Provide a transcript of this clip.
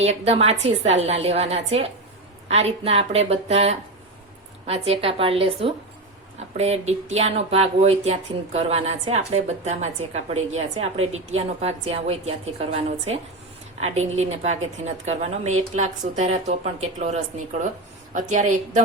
એકદમ આછી સાલના લેવાના છે. આ રીતના આપણે બધા ચેકા પાડી લેશું. આપણે ડીટિયાનો ભાગ હોય ત્યાંથી કરવાના છે. આપણે બધામાં ચેકા પડી ગયા છે. આપણે ડીટિયાનો ભાગ જ્યાં હોય ત્યાંથી કરવાનો છે. આ ડીંગલીને ભાગેથી નથી કરવાનો. મેં એટલા સુધાર્યા તો પણ કેટલો રસ નીકળ્યો. અત્યારે એકદમ.